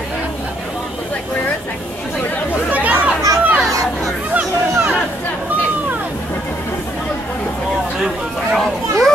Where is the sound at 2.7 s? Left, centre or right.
Right.